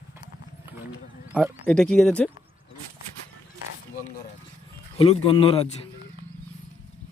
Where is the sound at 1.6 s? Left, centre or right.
Centre.